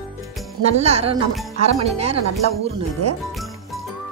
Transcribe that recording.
நல்லா அரை மணி நேரம் நல்லா ஊறணும் இது.